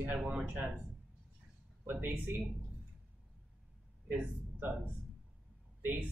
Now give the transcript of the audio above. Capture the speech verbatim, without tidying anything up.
You had one more chance. What they see is thugs. They.